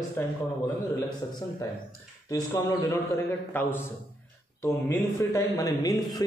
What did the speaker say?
इस टाइम को हम बोलेंगे रिलैक्सेशन टाइम। तो इसको हम लोग डिनोट करेंगे टाउ से। तो mean free time माने मीन फ्री।